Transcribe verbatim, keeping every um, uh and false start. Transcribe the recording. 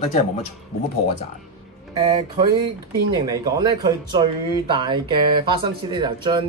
得真係冇乜冇乜破綻。誒佢變形嚟講咧，佢最大嘅花心思咧就將。